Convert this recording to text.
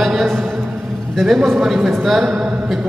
Debemos manifestar que